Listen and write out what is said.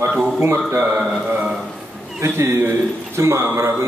Wato hukumar da take cimma muradun.